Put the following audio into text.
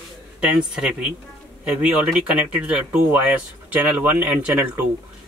TENS therapy. We already connected the two wires, channel 1 and channel 2.